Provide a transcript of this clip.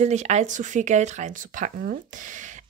Nicht allzu viel Geld reinzupacken.